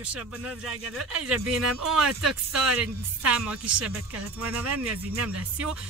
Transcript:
A nadrág elől egyre bénább, ó, tök szar, egy számmal kisebbet kellett volna venni, ez így nem lesz jó.